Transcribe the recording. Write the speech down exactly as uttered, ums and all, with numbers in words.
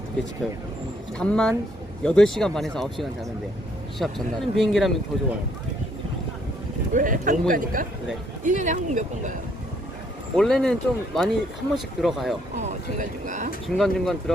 이렇게 지켜요. 잠만 여덟 시간 반에서 아홉 시간 자면 돼요. 시합 전날. 비행기라면 더 좋아요. 왜? 한국 너무 가니까? 네. 일 년에 한국 몇 번 가요? 원래는 좀 많이 한 번씩 들어가요. 어, 중간중간. 중간중간 들어.